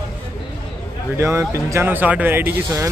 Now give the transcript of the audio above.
Video में 95-60 variety की soybean.